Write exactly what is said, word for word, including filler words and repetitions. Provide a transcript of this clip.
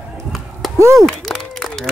Woo!